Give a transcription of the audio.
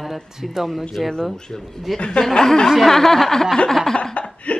Arăt și domnul Gelu. Gelu Frumușelu, da.